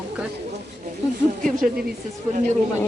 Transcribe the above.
Тут зубки вже, дивіться, сформіровані.